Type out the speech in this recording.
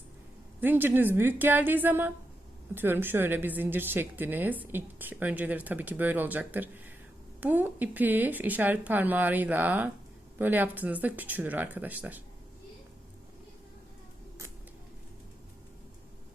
Zinciriniz büyük geldiği zaman atıyorum şöyle bir zincir çektiniz. İlk önceleri tabii ki böyle olacaktır. Bu ipi şu işaret parmağıyla böyle yaptığınızda küçülür arkadaşlar.